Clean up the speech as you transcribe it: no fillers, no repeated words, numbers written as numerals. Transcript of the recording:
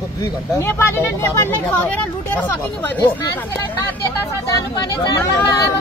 2 घण्टा नेपालीले नेपालीलाई ठगेर लुटेर सकिने भयो। मान्छेलाई बाध्यता छ जानुपर्ने।